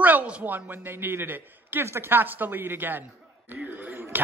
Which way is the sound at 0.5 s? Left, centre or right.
Right.